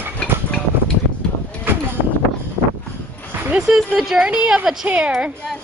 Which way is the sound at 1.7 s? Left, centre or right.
Right.